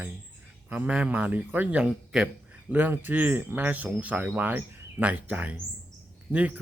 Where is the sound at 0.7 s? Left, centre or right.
Centre.